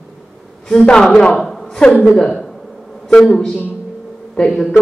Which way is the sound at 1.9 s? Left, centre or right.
Left.